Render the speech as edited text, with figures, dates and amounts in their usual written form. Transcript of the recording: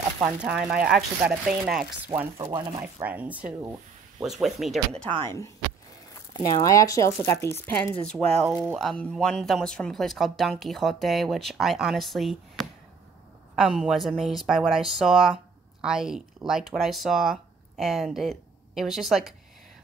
A fun time. I actually got a Baymax one for one of my friends who was with me during the time. Now, I actually also got these pens as well. One of them was from a place called Don Quijote, which I honestly was amazed by what I saw. I liked what I saw, and it was just like